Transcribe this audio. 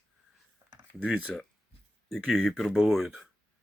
Дивіться, який гіперболоїд.